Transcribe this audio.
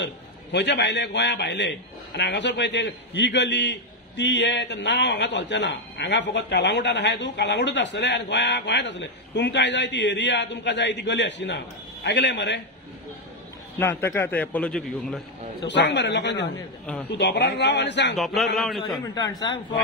खंयच्या भायले? गोंया भायले. आनी हांगासर पळय ते ही गली ती हे ते नांव हांगा चलचें ना. हांगा फकत कलांगुटान आहाय तूं कलांगुटूच आसतलें आनी गोंया गोंयांत आसतलें. तुमकां जाय ती एरिया, तुमकां जाय ती गली आसची ना. आयकलें मरे? ना, ताका आतां एपोलॉजी घेवंक लाय. तूं सांग मरे लोकांक, तूं दोपरार राव आनी सांग. दोपरार राव आनी सांग.